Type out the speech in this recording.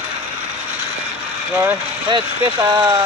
Your head fish.